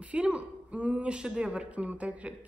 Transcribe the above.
Фильм не шедевр.